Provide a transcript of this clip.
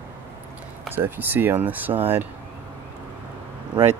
So if you see on this side, right